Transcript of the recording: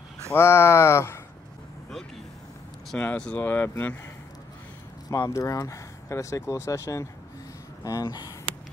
Wow. So now this is all happening. Mobbed around. Got a sick little session. And